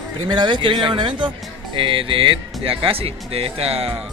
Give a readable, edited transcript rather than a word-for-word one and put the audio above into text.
¿Primera vez que viene a un evento? De acá sí, de esta.